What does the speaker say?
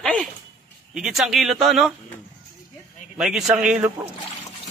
Eh, higit 1 kilo to, no? Mahigit 1 kilo po.